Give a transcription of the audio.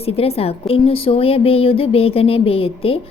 ಸಾಕು. ಇನ್ನು ಸೋಯಾ ಬೇಯೋದು ಬೇಗನೆ ಬೇಯುತ್ತೆ.